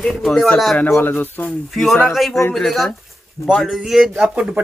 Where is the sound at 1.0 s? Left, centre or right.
Left.